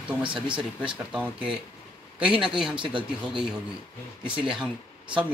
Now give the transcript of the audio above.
तो मैं सभी से रिक्वेस्ट करता हूँ कि कहीं ना कहीं हमसे गलती हो गई होगी, इसीलिए हम सब।